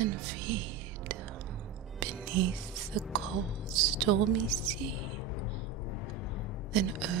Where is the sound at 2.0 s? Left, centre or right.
Right.